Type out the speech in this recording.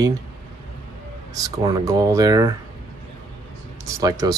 Scoring a goal there. It's like those